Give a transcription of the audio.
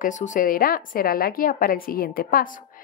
Que sucederá será la guía para el siguiente paso.